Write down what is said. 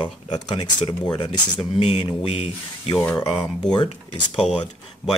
that connects to the board, and this is the main way your board is powered by.